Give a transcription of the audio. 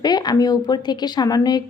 আমি উপর থেকে সামান্য।